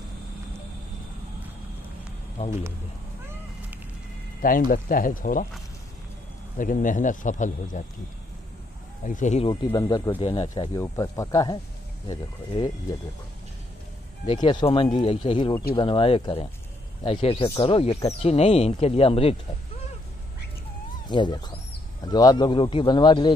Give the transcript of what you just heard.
और ले ले। टाइम लगता है थोड़ा, लेकिन मेहनत सफल हो जाती है। ऐसे ही रोटी बंदर को देना चाहिए। ऊपर पका है, ये देखो, ये देखो। देखिए सोमन जी, ऐसे ही रोटी बनवाए करें, ऐसे ऐसे करो, ये कच्ची नहीं है, इनके लिए अमृत है। ये देखो, जो आप लोग रोटी बनवा के ले।